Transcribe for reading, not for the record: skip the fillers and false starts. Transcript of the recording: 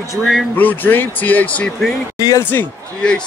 Dream. Blue Dream, TACP. TLC. TACP.